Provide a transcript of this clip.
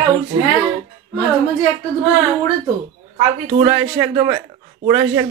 হ্যাঁ, মাঝে মাঝে একটা দুটো করে ওড়ে তো। তোরা এসে একদম, ওরা এসে একদম।